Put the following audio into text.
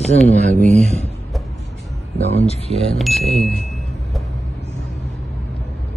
Vazando uma aguinha. Da onde que é, não sei, né?